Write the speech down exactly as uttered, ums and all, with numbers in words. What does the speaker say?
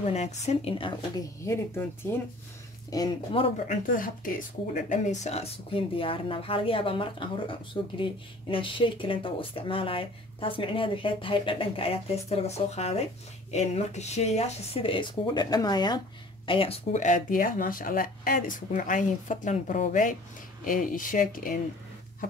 Wanaagsan in aa uga heli doontiin. Marwalba cuntada habka ay iskugu dhadhamayso aan isukiin diyaarina. Waxaa laga yaabaa maraq aan hore aan usoo geliyay inaan shay kalenta u isticmaalayo. Taas micnaheedu waxay tahay dhadhanka ayaa teesta laga soo qaaday. Marka sheeyaasha sida ay iskugu dhadhamayaan ayaan iskugu aadiyaa. Maasha Allah, aada iskugu macaan yihiin. Fadlan baroobey, sheeg.